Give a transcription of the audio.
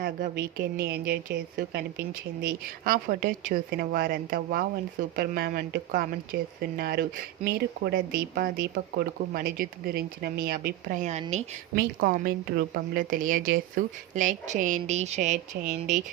వీకెండ్ని enjoy చేస్తూ కనిపించింది. ఆ ఫొటోస్ చూసిన వారంతా wow and super ma'am అంటూ కామెంట్ చేస్తున్నారు. మీరు కూడా దీపక్ కొడుకు మనుజిత్ గురించిన మీ అభిప్రాయాన్ని మీ కామెంట్ రూపంలో తెలియజేస్తూ లైక్ చేయండి, షేర్ చేయండి.